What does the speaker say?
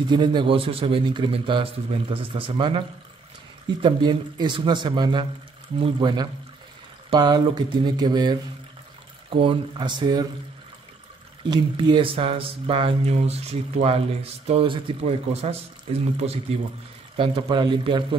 Si tienes negocios, se ven incrementadas tus ventas esta semana. Y también es una semana muy buena para lo que tiene que ver con hacer limpiezas, baños, rituales, todo ese tipo de cosas. Es muy positivo, tanto para limpiar tu